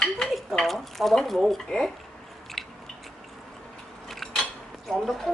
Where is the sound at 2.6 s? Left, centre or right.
Centre.